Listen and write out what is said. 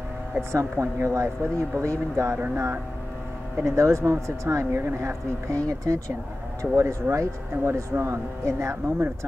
at some point in your life, whether you believe in God or not. And in those moments of time, you're going to have to be paying attention to what is right and what is wrong in that moment of time.